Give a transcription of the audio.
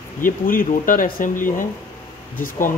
ये पूरी rotor assembly है जिसको हमने